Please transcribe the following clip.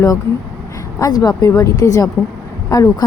ব্লগে। আজ বাপের বাড়িতে যাব, আর ওখান।